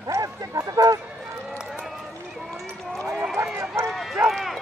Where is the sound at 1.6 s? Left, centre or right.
Centre.